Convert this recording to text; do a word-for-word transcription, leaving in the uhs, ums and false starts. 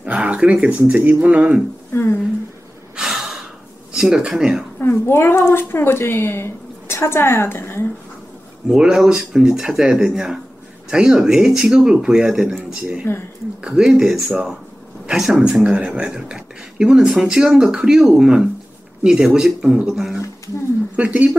아, 그러니까 진짜 이분은 음. 하, 심각하네요. 음, 뭘 하고 싶은 거지 찾아야 되나요? 뭘 하고 싶은지 찾아야 되냐. 자기가 왜 직업을 구해야 되는지 음. 그거에 대해서 다시 한번 생각을 해봐야 될 것 같아요. 이분은 성취감과 커리어 우먼이 되고 싶은 거거든요. 음. 그럴 때 이분